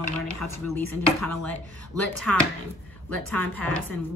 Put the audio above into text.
Learning how to release and just kind of let time pass and